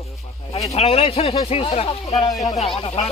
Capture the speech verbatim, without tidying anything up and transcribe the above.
আগে ঝাড়া গেলে সরে সরে সরে।